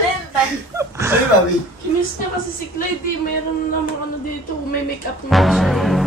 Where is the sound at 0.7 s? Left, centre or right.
Centre.